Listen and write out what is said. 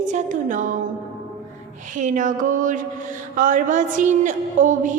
নও। হে নগর, অর্বাচীন।